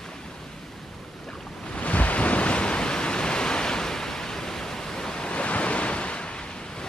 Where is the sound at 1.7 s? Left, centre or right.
Left.